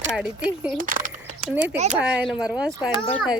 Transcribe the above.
ખાડી હતી. નીતિકભાઈ ને મારા વંશભાઈ ને બધા.